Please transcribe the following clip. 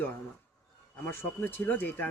আমার স্বপ্ন ছিল যে এটা।